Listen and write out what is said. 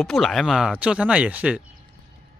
我不来嘛，坐在那也是。